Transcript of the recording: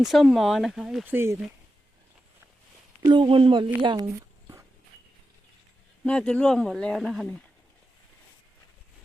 ส้มหมอนะคะ FC เนี่ย ลูกมันหมดหรือยัง น่าจะร่วงหมดแล้วนะคะเนี่ย